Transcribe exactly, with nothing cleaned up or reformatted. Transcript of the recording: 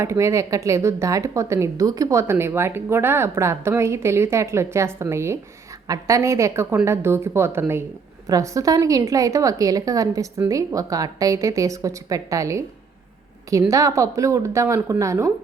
వాటి మీద ఎక్కట్లేదు, దాటిపోతున్నాయి, దూకిపోతున్నాయి. వాటికి కూడా ఇప్పుడు అర్థమయ్యి తెలివితేటలు వచ్చేస్తున్నాయి. అట్ట అనేది ఎక్కకుండా దూకిపోతున్నాయి. ప్రస్తుతానికి ఇంట్లో అయితే ఒక ఎలుక కనిపిస్తుంది. ఒక అట్ట అయితే తీసుకొచ్చి పెట్టాలి. కింద ఆ పప్పులు ఉడుద్దాం అనుకున్నాను.